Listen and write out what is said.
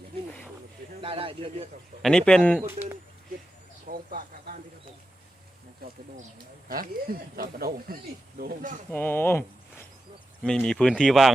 ได้ได้เดือนเดือน อันนี้เป็น คนเดินเก็บของฝากกลับบ้านด้วยครับผม โอ้ ไม่มีพื้นที่ว่าง